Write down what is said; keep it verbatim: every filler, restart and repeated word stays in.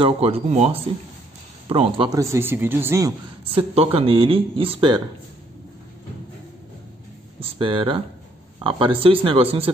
O código Morse. Pronto, vai aparecer esse videozinho. Você toca nele e espera. Espera. Apareceu esse negocinho, você